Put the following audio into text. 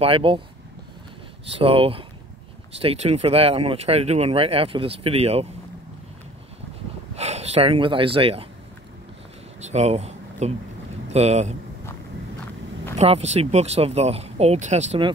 Bible. So stay tuned for that. I'm going to try to do one right after this video, starting with Isaiah. So the prophecy books of the Old Testament.